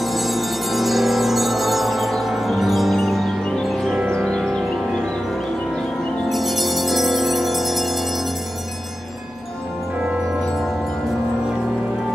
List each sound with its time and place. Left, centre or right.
0.0 s music: centre
3.6 s tubular bells: centre
4.1 s music: centre
6.2 s jingle bell: centre